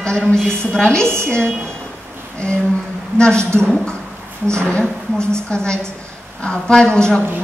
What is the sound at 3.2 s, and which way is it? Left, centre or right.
A woman's voice, centre.